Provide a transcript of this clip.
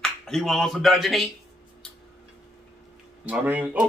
He wants some Dungeness. I mean, oh.